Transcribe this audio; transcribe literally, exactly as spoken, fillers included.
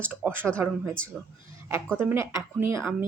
অসাধারণ হয়েছিল। এক কথা মানে এখনই আমি।